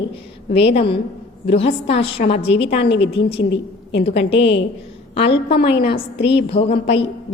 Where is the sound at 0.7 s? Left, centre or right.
Left.